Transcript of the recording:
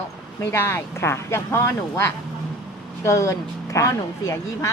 ไม่ได้ ค่ะ อย่างพ่อหนูอะเกิน ค่ะ พ่อหนูเสีย25